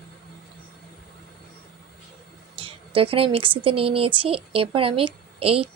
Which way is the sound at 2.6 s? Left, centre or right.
Right.